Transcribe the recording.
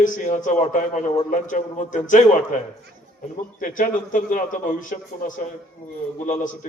सिंहाचा वाटा आहे, माझ्या वडिलांच्या बरोबर त्यांचाही वाटा आहे. आणि मग त्याच्यानंतर जर आता भविष्यात कोण असा गुलालासाठी.